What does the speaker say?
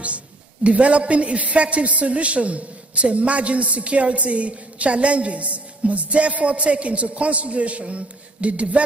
Developing effective solutions to emerging security challenges must therefore take into consideration the development.